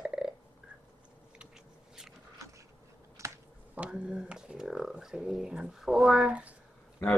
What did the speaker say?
1, 2, 3, and 4. Now,